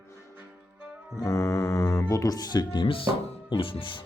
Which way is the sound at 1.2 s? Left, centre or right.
Left.